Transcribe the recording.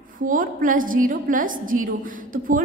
4 + 0 + 0, तो 4।